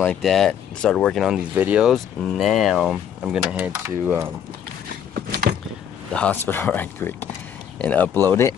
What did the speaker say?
Like that. Started working on these videos. Now I'm gonna head to the hospital right quick and upload it.